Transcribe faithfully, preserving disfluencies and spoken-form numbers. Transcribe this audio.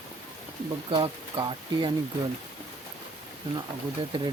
बघा, काठी आणि गन अगोदर.